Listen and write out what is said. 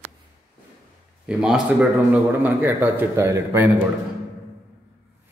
ఈ మాస్టర్ బెడ్రూమ్లో కూడా మనకి అటాచ్డ్ టాయిలెట్ పైన కూడా.